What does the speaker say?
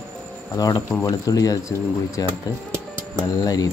അതോടൊപ്പം വെളുത്തുള്ളി ചതച്ചതും കൂടി ചേർത്ത് നല്ല രീതിയിൽ.